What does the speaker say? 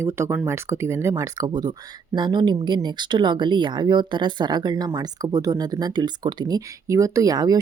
ನೀವು ತೊಗೊಂಡು ಮಾಡಿಸ್ಕೋತೀವಿ ಅಂದರೆ ಮಾಡಿಸ್ಕೋಬೋದು. ನಾನು ನಿಮಗೆ ನೆಕ್ಸ್ಟ್ ಲಾಗಲ್ಲಿ ಯಾವ್ಯಾವ ಥರ ಸರಗಳನ್ನ ಮಾಡಿಸ್ಕೋಬೋದು ಅನ್ನೋದನ್ನು ತಿಳಿಸ್ಕೊಡ್ತೀನಿ. ಇವತ್ತು ಯಾವ್ಯಾವ.